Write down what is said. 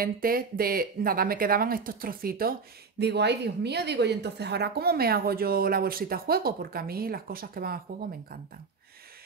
De nada, me quedaban estos trocitos. Digo, ay, Dios mío, digo, y entonces ahora ¿cómo me hago yo la bolsita a juego? Porque a mí las cosas que van a juego me encantan.